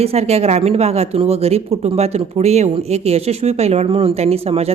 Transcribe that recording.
सारख्या ग्रामीण भागातून व गरीब कुटुंबातून पुढे येऊन एक यशस्वी पैलवान म्हणून त्यांनी समाजात.